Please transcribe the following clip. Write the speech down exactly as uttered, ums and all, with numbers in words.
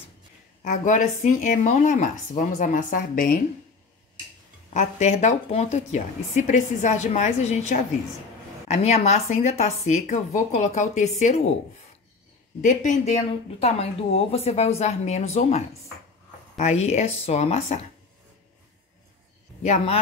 Agora sim é mão na massa. Vamos amassar bem até dar o ponto aqui, ó. E se precisar de mais, a gente avisa. A minha massa ainda tá seca, vou colocar o terceiro ovo. Dependendo do tamanho do ovo, você vai usar menos ou mais. Aí é só amassar. E a massa